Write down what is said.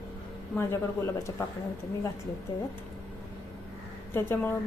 माझ्याकडे गुलाबाच्या पाकळ्या होत्या, मी घातल्या त्याच्यात. त्याच्यामुळं.